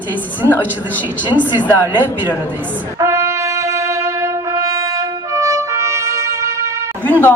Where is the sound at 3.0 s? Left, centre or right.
Right.